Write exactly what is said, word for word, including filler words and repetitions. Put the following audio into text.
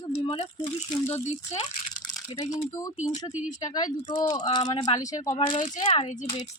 বিমলে খুবই সুন্দর দিচ্ছে। এটা কিন্তু তিনশো তিরিশ টাকায় দুটো মানে বালিশের কভার রয়েছে। আর এই যে বেড।